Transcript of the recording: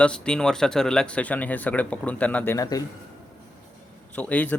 Plus 3 वर्षाचं relaxation, हे सगळे पकडून त्यांना देण्यात येईल. So age.